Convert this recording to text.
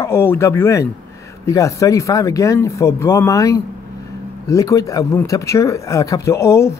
ROWN. We got 35 again for bromine, liquid at room temperature, capital O.